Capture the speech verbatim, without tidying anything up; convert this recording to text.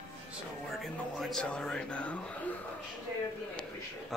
So we're in the wine cellar right now.